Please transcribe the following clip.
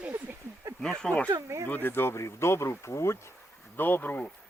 Ну що ж, люди добрі, в добру путь, в добру.